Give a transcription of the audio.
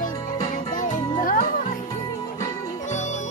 No.